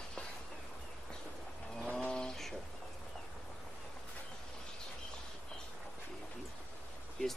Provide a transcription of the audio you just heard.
Așa. Este.